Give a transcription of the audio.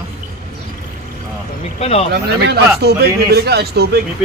Lamig pa, no? Malamig Alam na yan, pa, ice tubig, malinis. bibili ka, ice tubig.